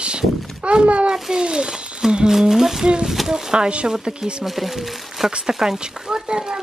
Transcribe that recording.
А, мама, ты. Угу. А, еще вот такие, смотри, как стаканчик. Вот она.